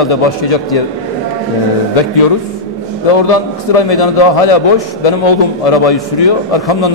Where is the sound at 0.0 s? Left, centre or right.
Left.